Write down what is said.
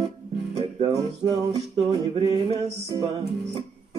Тогда он знал, что не время спать.